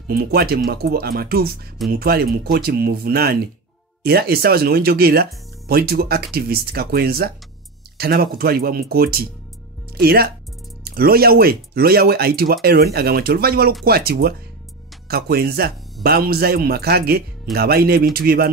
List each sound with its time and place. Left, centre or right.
0.1 s speech: right